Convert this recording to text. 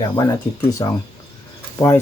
แล้ววันอาทิตย์ที่ 2 ปล่อย